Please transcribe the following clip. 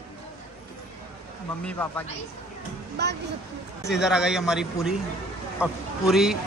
Mummy papa की। इधर आ गई हमारी पूरी, और पूरी।